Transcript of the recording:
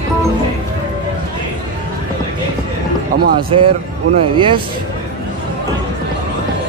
Vamos a hacer uno de 10.